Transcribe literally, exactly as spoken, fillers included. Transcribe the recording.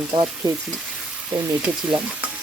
ভাত খেয়েছি, তাই মেখেছিলাম।